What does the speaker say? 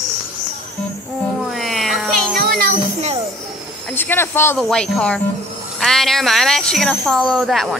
Wow. Okay, no one else knows. I'm just gonna follow the white car. Ah, never mind. I'm actually gonna follow that one.